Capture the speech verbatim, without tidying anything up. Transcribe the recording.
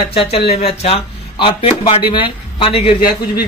अच्छा, चलने में अच्छा, और पेट बाटी में पानी गिर जाए कुछ भी।